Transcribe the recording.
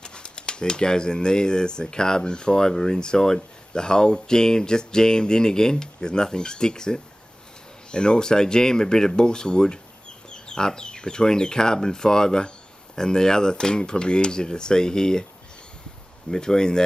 So it goes in there, there's the carbon fibre inside the hole, jammed, just jammed in again, because nothing sticks it. And also jam a bit of balsa wood up between the carbon fibre and the other thing, probably easier to see here, between